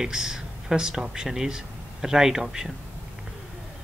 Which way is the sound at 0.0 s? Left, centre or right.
Centre.